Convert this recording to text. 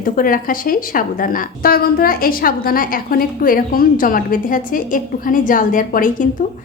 করে রাখা সেই সাবুদানা। তবে বন্ধুরা, এই সাবুদানা এখন একটু এরকম জমাট বেঁধে আছে, একটুখানি জাল দেওয়ার পরেই কিন্তু